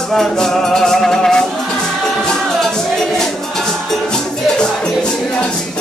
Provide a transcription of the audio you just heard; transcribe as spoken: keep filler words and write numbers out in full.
Vaga.